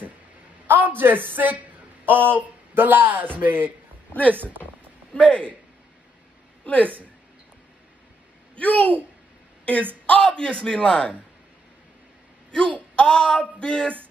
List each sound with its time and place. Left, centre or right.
0.7 s a man's voice: right
5.1 s a man's voice: left
6.6 s a woman's voice: left
8.5 s a man's voice: left
10.0 s a man's voice: left
12.4 s a sound: left
12.9 s a man's voice: left